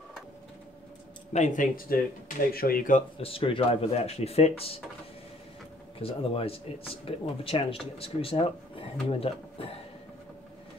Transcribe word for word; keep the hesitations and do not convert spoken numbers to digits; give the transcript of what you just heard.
Main thing to do, make sure you've got a screwdriver that actually fits, because otherwise it's a bit more of a challenge to get the screws out and you end up